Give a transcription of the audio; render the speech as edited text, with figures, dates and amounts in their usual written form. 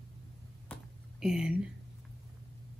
In.